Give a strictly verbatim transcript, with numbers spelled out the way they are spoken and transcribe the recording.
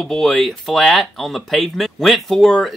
Boy flat on the pavement. Went for